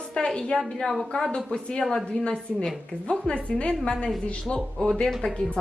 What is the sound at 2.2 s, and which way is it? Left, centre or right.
A woman's voice, left.